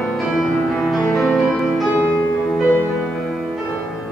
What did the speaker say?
(no speech)